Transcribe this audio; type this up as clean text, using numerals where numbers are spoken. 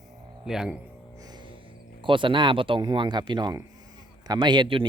เรื่อง โฆษณาบ่ต้องห่วงครับพี่น้อง ถ้ามาเฮ็ดอยู่